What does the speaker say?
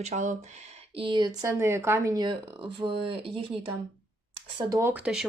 Звучало. І це не камінь в їхній там садок, те, що